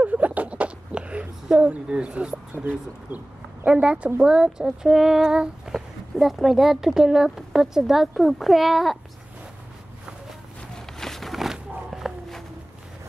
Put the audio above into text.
This is how many days? This is 2 days of poop. And that's a bunch of trash. That's my dad picking up a bunch of dog poop craps.